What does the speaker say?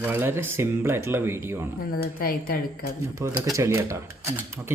വളരെ സിമ്പിളായിട്ടുള്ള വീഡിയോ ആണ്. അപ്പോൾ ഇതൊക്കെ ചെളിയാട്ടാ. ഓക്കെ.